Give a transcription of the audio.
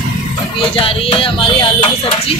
अब ये जा रही है हमारी आलू की सब्जी।